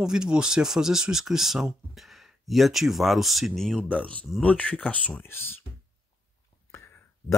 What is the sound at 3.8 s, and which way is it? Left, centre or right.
Speech, left.